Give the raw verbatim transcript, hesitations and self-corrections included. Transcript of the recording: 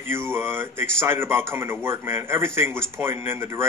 You uh, excited about coming to work, man. Everything was pointing in the direction.